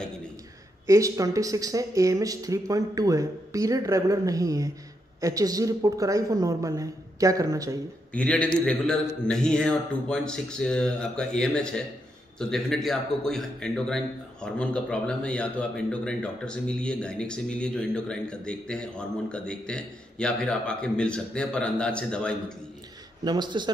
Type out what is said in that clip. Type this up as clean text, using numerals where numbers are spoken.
कि नहीं। एज 26 है, AMH 3.2 है, पीरियड रेगुलर नहीं है, HSG report कराई वो नॉर्मल है, क्या करना चाहिए? पीरियड यदि रेगुलर नहीं है और 2.6 आपका AMH है तो डेफिनेटली आपको कोई एंडोक्राइन हार्मोन का प्रॉब्लम है। या तो आप एंडोक्राइन डॉक्टर से मिलिए, गायनिक से मिलिए जो एंडोक्राइन का देखते हैं, हार्मोन का देखते हैं, या फिर आप आके मिल सकते हैं, पर अंदाज से दवाई मत लीजिए। नमस्ते सर।